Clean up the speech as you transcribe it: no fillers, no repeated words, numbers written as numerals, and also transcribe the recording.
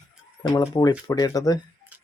നമ്മളെ പുളിപ്പൊടി ഇട്ടത്.